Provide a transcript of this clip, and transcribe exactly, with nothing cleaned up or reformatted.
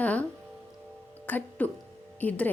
ಕಟ್ಟು ಇದ್ದರೆ.